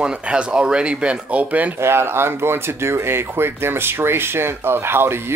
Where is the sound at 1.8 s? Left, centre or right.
Right.